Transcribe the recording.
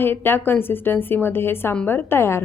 त्या कन्सिस्टन्सीमध्ये हे सांबर तयार.